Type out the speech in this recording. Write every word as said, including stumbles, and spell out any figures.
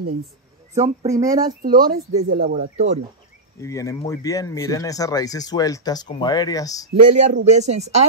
Son primeras flores desde el laboratorio. Y vienen muy bien, miren esas raíces sueltas como aéreas. Lelia rubescens.